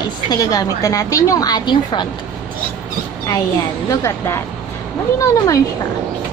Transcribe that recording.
Is nagagamit na natin yung ating front. Ayan, look at that. Malinaw naman siya.